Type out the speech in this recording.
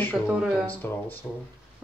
Которые... Там Страусова.